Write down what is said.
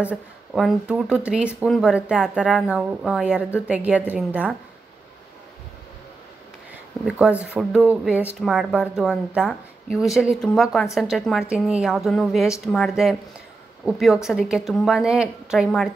ಒಂದು 2 to 3 spoon ಬರುತ್ತೆ ಆ ಥರ ನಾವು ಎರೆದು ತೆಗಿಯೋದ್ರಿಂದ. Because food waste ಮಾಡಬಾರ್ದು ಅಂತ ಯೂಶ್ವಲಿ ತುಂಬ ಕಾನ್ಸಂಟ್ರೇಟ್ ಮಾಡ್ತೀನಿ, ಯಾವುದನ್ನು ವೇಸ್ಟ್ ಮಾಡದೆ ಉಪಯೋಗಿಸೋದಕ್ಕೆ ತುಂಬಾ ಟ್ರೈ ಮಾಡ್ತೀನಿ.